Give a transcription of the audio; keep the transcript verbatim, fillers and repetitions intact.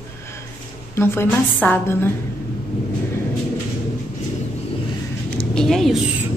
Não foi maçado, né? E é isso.